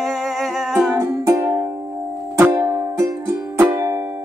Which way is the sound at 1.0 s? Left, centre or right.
Right.